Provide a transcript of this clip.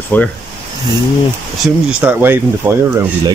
Fire. Yeah. As soon as you start waving the fire around, he